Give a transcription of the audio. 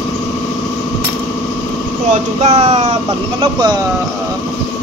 Rồi chúng ta bắn con ốc.